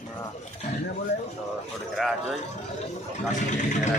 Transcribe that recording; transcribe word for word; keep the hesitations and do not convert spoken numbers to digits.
તો થોડીક રાહ જોઈ. કાશી.